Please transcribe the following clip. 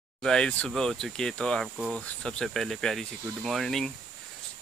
Guys सुबह हो चुकी है, तो आपको सबसे पहले प्यारी सी गुड मॉर्निंग।